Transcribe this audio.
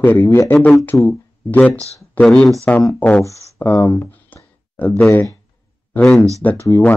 Query, we are able to get the real sum of the range that we want.